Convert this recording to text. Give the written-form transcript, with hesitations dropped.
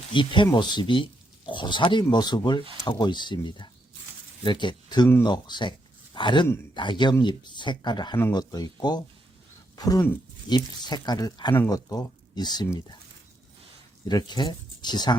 잎의 모습이 고사리 모습을 하고 있습니다. 이렇게 등록색, 마른 낙엽잎 색깔을 하는 것도 있고 푸른 잎 색깔을 하는 것도 있습니다. 이렇게 지상.